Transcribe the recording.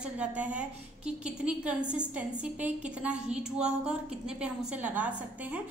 चल जाता है कि कितनी कंसिस्टेंसी पे कितना हीट हुआ होगा और कितने पे हम उसे लगा सकते हैं।